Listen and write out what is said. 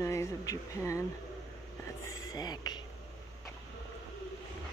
Eyes of Japan. That's sick.